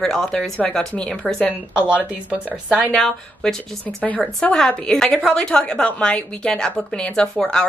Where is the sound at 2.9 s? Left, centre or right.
Centre.